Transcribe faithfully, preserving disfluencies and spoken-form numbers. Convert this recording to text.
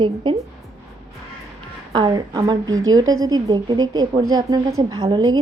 দেখবেন। আর আমার ভিডিওটা যদি দেখতে দেখতে এ পর্যায়ে আপনার কাছে ভালো লেগে